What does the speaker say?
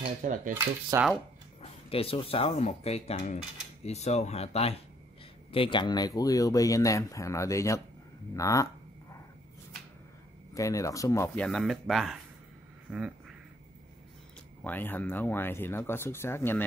Theo sẽ là cây số 6. Cây số 6 là một cây cần ISO hạ tay. Cây cần này của Ryobi anh em, hàng nội địa Nhật. Đó. Cây này đọt số 1 và 5m3. Ngoại hình ở ngoài thì nó có xuất sắc nha anh em.